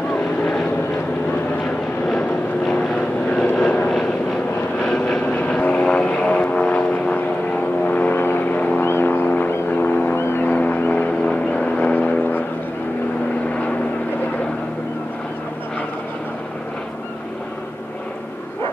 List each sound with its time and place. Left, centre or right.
0.1 s vehicle: centre
3.3 s vehicle: centre
8.8 s vehicle: left
9.7 s music: left
10.1 s music: left
10.5 s vehicle: left